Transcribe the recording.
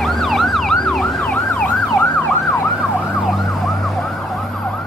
(no speech)